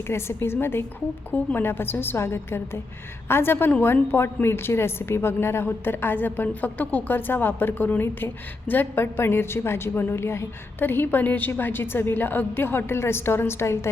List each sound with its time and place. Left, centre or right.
0.1 s a woman's voice: left